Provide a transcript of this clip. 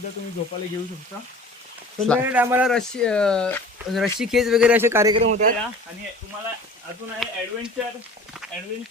तुम्ही झोपायला घेऊ शकता. संध्याकाळी टायमाला रशी खेच वगैरे असे कार्यक्रम होतात. या आणि तुम्हाला अजून आहे ॲडव्हेंचर.